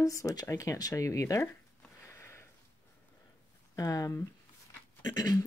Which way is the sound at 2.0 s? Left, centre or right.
Left.